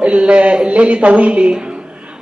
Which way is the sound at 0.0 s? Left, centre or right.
Right.